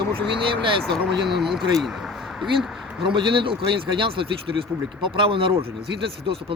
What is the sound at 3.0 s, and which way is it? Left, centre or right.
Speech, right.